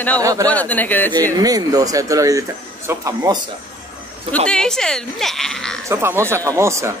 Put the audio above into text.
No, vos lo tenés que decir. Tremendo, o sea, todo lo que te está... Sos famosa. Sos ¿Usted dice? Nah. Sos famosa, famosa.